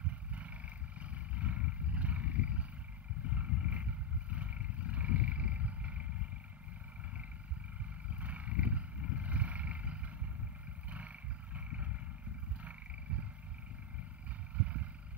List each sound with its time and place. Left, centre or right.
0.3 s wild animals: right
8.1 s vehicle: right
10.9 s roaring cats: right
14.6 s vehicle: right